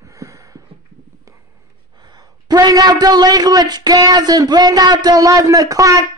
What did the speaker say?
Bring out the language, guys, and bring out the 11 o'clock.